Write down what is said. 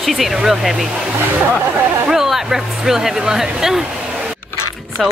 She's eating a real heavy, real light breakfast, real heavy lunch. So